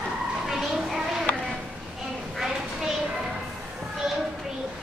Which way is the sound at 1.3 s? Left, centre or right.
Left.